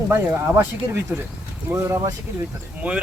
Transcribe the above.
ভাই আবাসিকের ভিতরে, ময়ূর আবাসিকের ভিতরে। ময়ূর।